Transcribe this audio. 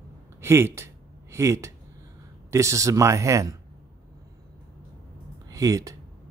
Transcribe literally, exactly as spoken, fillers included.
Heat, heat. This is my hand. Heat.